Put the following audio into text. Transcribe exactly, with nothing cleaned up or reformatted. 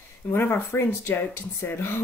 And one of our friends joked and said, oh,